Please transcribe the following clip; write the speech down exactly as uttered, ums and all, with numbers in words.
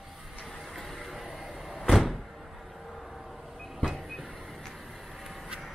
(no speech)